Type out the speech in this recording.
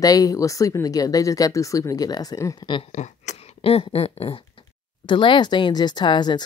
They were sleeping together. They just got through sleeping together. I said, The last thing just ties into